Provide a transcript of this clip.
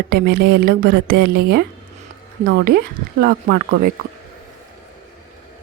ಬಟ್ಟೆ ಮೇಲೆ ಎಲ್ಲಿಗೆ ಬರುತ್ತೆ ಅಲ್ಲಿಗೆ ನೋಡಿ ಲಾಕ್ ಮಾಡ್ಕೋಬೇಕು.